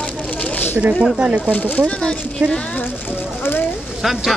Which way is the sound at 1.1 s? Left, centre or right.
Right.